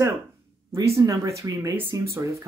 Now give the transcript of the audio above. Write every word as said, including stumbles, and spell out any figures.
So, reason number three may seem sort of